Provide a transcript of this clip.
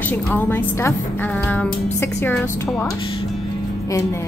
Washing all my stuff, €6 to wash, and then.